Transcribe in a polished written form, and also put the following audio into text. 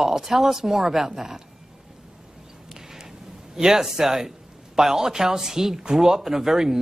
Tell us more about that. Yes, by all accounts, he grew up in a very